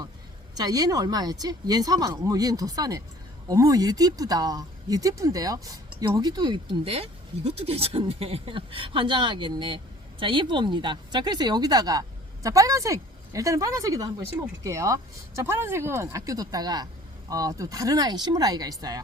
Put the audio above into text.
자, 얘는 얼마였지? 얘는 4만원. 어머, 얘는 더 싸네. 어머, 얘도 이쁘다. 얘도 이쁜데요? 여기도 이쁜데? 이것도 괜찮네. 환장하겠네. 자, 예쁩니다. 자, 그래서 여기다가, 자, 빨간색. 일단은 빨간색에도 한번 심어 볼게요. 자, 파란색은 아껴뒀다가, 또 다른 아이 심을 아이가 있어요.